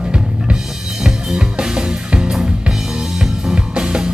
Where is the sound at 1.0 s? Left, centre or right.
Centre.